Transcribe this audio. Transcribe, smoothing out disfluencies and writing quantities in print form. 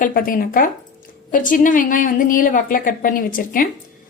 பார்த்தீங்கன்னாக்கா ஒரு சின்ன வெங்காயம் வந்து நீல வாக்கில் கட் பண்ணி வச்சுருக்கேன்.